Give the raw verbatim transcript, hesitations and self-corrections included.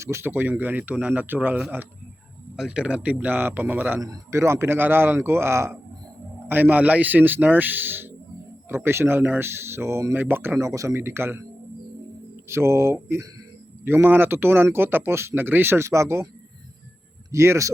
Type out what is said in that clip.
Gusto ko yung ganito na natural at alternative na pamamaraan. Pero ang pinag-aralan ko, ah, I'm a licensed nurse, professional nurse. So may background ako sa medical. So y- yung mga natutunan ko, tapos nag-research pa ako years.